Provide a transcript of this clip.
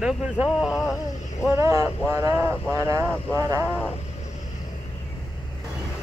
The bazaar. What up, what up, what up, what up?